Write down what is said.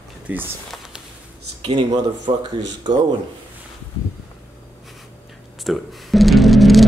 Get these skinny motherfuckers going. Let's do it.